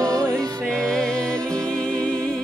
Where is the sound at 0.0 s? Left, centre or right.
Right.